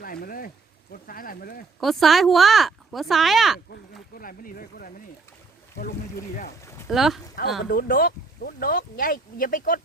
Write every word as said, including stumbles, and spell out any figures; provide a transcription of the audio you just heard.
ไหลมาเลยกดซ้ายไหลมาเลย กดซ้ายหัว หัวซ้ายอ่ะ กดกดไหลมานี่เลยกดไหลมานี่ก็ลงมาอยู่นี่แล้ว เหรอ เอาก็ดูดกดูดกยายอย่าไปกด